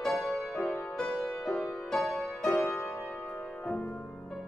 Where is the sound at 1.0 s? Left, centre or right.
Centre.